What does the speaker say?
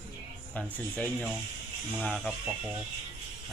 Pansin sa inyo, mga kapwa ko.